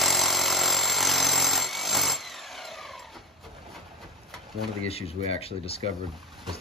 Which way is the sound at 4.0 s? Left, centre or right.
Centre.